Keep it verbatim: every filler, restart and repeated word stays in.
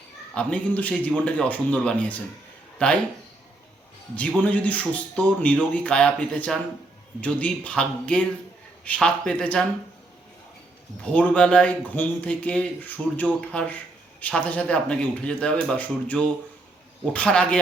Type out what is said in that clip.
আপনি কিন্তু সেই জীবনটাকে অসুন্দর বানিয়েছেন। তাই জীবনে যদি সুস্থ নিরোগী কায়া পেতে চান, যদি ভাগ্যের স্বাদ পেতে চান, ভোরবেলায় ঘুম থেকে সূর্য ওঠার সাথে সাথে আপনাকে উঠে যেতে হবে, বা সূর্য ওঠার আগে।